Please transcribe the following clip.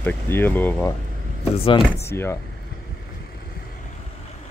Dijelova, zezancija.